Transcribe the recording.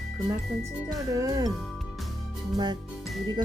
그만큼 친절은 정말 우리가